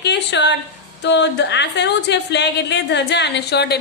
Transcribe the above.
કે શર્ટ? તો આ શેનું છે? ફ્લેગ એટલે ધજા અને શર્ટ.